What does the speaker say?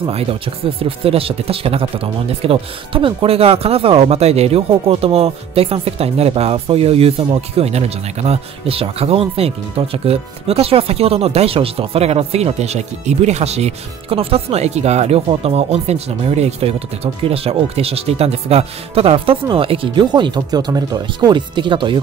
の間を直通する普通列車って確かなかったと思うんですけど、多分これが金沢をまたいで両方向とも第三セクターになれば、そういう融通も効くようになるんじゃないかな。列車は加賀温泉駅に到着。昔は先ほどの大聖寺と、それから次の停車駅、動橋。この2つの駅が両方とも温泉地の最寄り駅ということで特急列車多く停車していたんですが、ただ2つの駅両方に特急を止めると非効率的だという